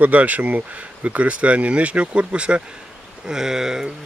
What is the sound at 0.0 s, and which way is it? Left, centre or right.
Speech, right.